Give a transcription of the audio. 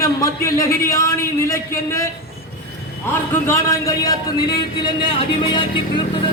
മദ്യലഹരിയാണ് ഈ നിലയ്ക്ക് എന്നെ ആർക്കും കാണാൻ കഴിയാത്ത നിലയത്തിൽ എന്നെ അടിമയാക്കി തീർത്തത്.